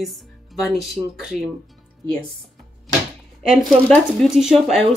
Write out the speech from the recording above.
This vanishing cream. Yes. And from that beauty shop, I